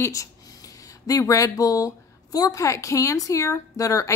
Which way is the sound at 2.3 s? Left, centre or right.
Left.